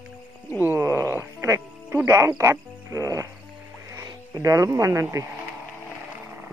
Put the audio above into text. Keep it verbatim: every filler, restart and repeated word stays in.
Wah, strike sudah angkat. Wah, kedalaman nanti.